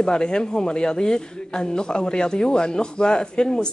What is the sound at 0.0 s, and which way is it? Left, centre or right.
Speech, left.